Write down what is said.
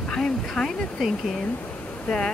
I'm kind of thinking that